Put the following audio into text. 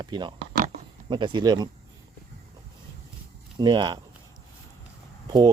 พี่น้อง มันก็สิเริ่ม เนื้อ โผล่